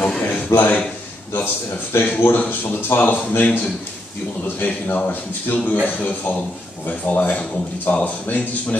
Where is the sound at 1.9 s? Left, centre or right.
Left.